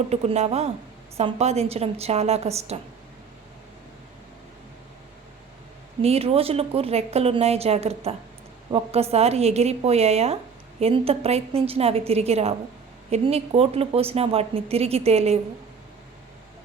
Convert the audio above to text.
పోగొట్టుకున్నావా సంపాదించడం చాలా కష్టం. నీ రోజులకు రెక్కలున్నాయి జాగ్రత్త. ఒక్కసారి ఎగిరిపోయాయా ఎంత ప్రయత్నించినా అవి తిరిగి రావు. ఎన్ని కోట్లు పోసినా వాటిని తిరిగి తేలేవు.